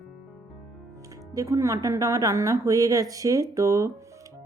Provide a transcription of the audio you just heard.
দেখুন, মাটনটা আমার রান্না হয়ে গেছে। তো।